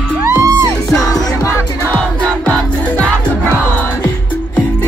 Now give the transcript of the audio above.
Sing song, walking home, jump up to the top of LeBron.